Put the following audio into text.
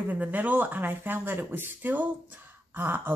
In the middle, and I found that it was still a